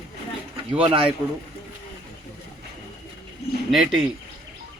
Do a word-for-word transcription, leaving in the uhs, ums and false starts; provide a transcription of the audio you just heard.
యువ నాయకుడు, నేటి.